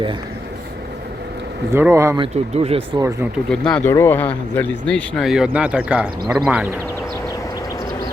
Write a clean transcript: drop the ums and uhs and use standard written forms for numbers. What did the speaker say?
З дорогами тут дуже сложно. Тут одна дорога залізнична і одна така нормальна.